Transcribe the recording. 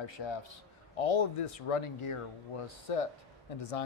Shafts. All of this running gear was set and designed.